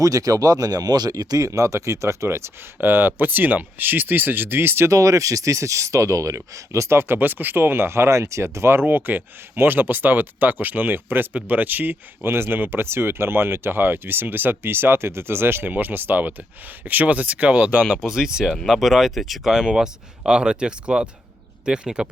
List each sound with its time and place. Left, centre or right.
0.0 s speech: right
1.5 s speech: right
2.8 s speech: right
4.9 s speech: right
17.7 s speech: centre
18.0 s speech: centre